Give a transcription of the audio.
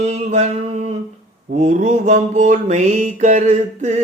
உருவம் போல் மெய் கருத்து.